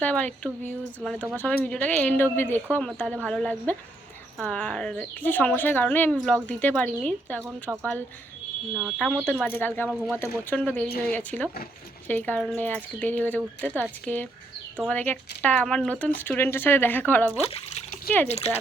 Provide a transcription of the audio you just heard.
আর একটু ভিউজ, মানে তোমরা সবাই ভিডিওটাকে এন্ড অবধি দেখো, আমার তাহলে ভালো লাগবে। আর কিছু সমস্যার কারণে আমি ব্লগ দিতে পারিনি। তো এখন সকাল 9টা মতন বাজে। কালকে আমার ঘুমাতে প্রচণ্ড দেরি হয়ে গেছিলো, সেই কারণে আজকে দেরি হয়ে গেছে উঠতে। তো আজকে তোমাদেরকে একটা আমার নতুন স্টুডেন্টের সাথে দেখা করাবো, ঠিক আছে? তো।